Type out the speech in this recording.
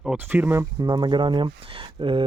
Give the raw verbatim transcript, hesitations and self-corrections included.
Od firmy na nagranie.